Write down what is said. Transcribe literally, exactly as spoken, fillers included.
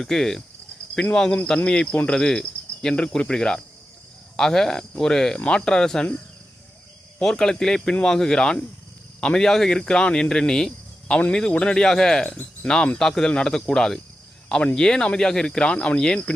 பின்வாங்கும் தன்மையை போன்றது என்று குறிப்பிடுகிறார். ஆக ஒரு மாற்றரசன் போர்க்களத்திலே பின்வாங்குகிறான், அமைதியாக இருக்கிறான் என்றெண்ணி அவன் மீது உடனடியாக நாம் தாக்குதல் நடத்தக்கூடாது. அவன் ஏன் அமைதியாக இருக்கிறான், அவன் ஏன் பின்